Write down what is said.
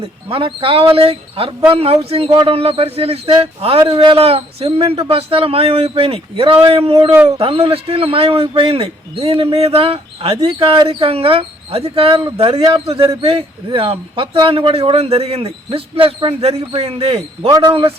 మన కావలి urban housing గోడౌన్లో పరిశీలిస్తే 6,000 cement బస్తాలు మాయమైపోయినాయి, 23 టన్నుల స్టీల్ మాయమైపోయింది. దీని మీద అధికారికంగా అధికారులు దర్యాప్తు జరిపి పత్రాన్ని కూడా ఇవ్వడం జరిగింది. మిస్ప్లేస్మెంట్ జరిగిపోయింది, గోడౌన్లో.